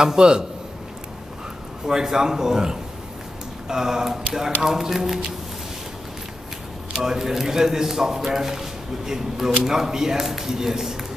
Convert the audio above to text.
Example. For example, the accountant that uses this software, it will not be as tedious.